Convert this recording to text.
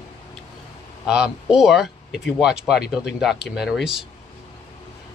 Or if you watch bodybuilding documentaries,